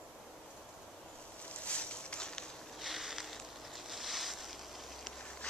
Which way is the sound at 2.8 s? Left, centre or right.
Centre.